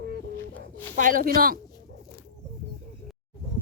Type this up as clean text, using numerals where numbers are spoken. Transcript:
ไปแล้วพี่น้อง